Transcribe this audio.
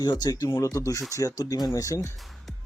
হচ্ছে একটি মূলত 276 ডিমের মেশিন।